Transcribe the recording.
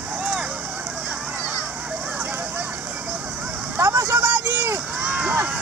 Tama, Giovanni!